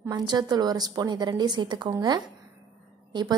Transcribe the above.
மஞ்சத்தூள் 1 ஸ்பூன், இது ரெண்டையும் சேர்த்துக்கோங்க. இப்போ